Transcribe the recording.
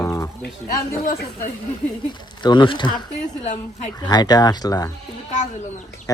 তো অনুষ্ঠান হাইটা আসলা। কাজ হলো না।